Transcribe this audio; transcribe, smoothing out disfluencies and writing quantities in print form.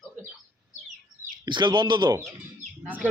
Scale বন্ধ তো।